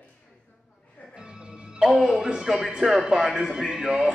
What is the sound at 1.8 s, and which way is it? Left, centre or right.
A man's voice, centre.